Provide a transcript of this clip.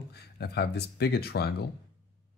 And if I have this bigger triangle,